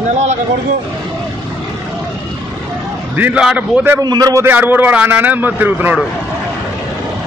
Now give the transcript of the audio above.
కొడుకు దీంట్లో ఆట పోతే ముందర పోతే ఆడపోడు వాడు ఆడానే తిరుగుతున్నాడు.